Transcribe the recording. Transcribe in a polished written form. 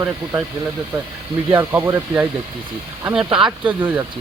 করে কোথায় ফেলে দিতে মিডিয়ার খবরে প্রায় দেখতেছি। আমি একটা আশ্চর্য হয়ে যাচ্ছি।